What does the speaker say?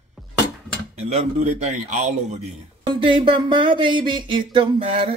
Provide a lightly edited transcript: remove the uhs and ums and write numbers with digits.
And let them do their thing all over again. One thing about my baby, it don't matter.